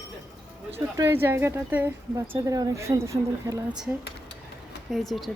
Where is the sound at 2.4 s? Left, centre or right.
Right.